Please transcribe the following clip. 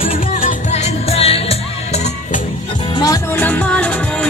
Bang, bang. Mano na mano ko.